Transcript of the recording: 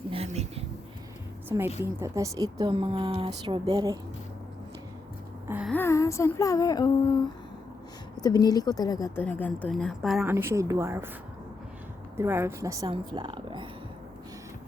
Namin. Sa may pinto. Tapos ito mga strawberry. Ah, sunflower oh. Ito binili ko talaga to na ganito na. Parang ano siya, dwarf. Dwarf na sunflower.